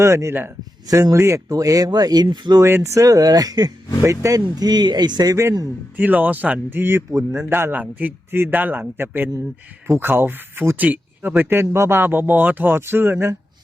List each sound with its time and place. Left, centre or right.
0.0 s speech: right
2.6 s speech: right
4.0 s speech: right
6.0 s a man's voice: right